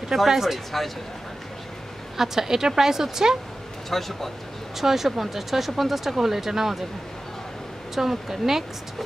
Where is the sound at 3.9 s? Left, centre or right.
Centre.